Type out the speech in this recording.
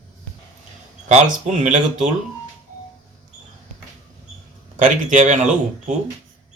1/4 spoon மிளகுத்தூள், கறிக்கு தேவையான அளவு உப்பு.